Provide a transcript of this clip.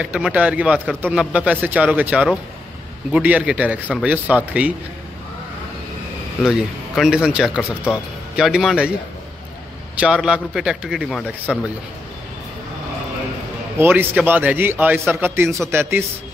Tractor में tyre की बात करता हूँ, 90 पैसे चारों के चारों गुडईयर के टायर है किसान भाइयों, साथ के ही। लो जी, कंडीशन चेक कर सकते हो आप। क्या डिमांड है जी? 4 लाख रुपए ट्रैक्टर की डिमांड है किसान भाइयों। और इसके बाद है जी आयसर का 333।